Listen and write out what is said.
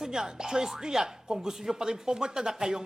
Niya, choice niyo yan. Kung gusto niyo pa rin pumunta na kayong